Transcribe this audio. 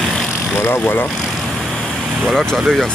Voilà, voilà. Voilà Tradec.